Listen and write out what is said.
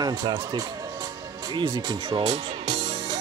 Fantastic, easy controls.